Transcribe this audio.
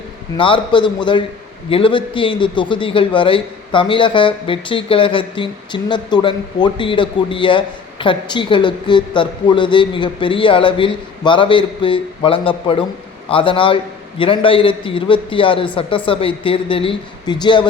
40 முதல் 75 தொகுதிகள் வரை தமிழக வெற்றி கழகத்தின் சின்னத்துடன் போட்டியிடக்கூடிய கட்சிகளுக்கு தற்பொழுது மிகப்பெரிய அளவில் வரவேற்பு வழங்கப்படும். அதனால் 2026 சட்டசபை தேர்தலில் விஜய்.